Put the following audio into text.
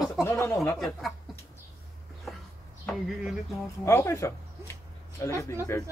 No, not yet. Nag-iinit na ako. Ah, okay siya. I like it being paired.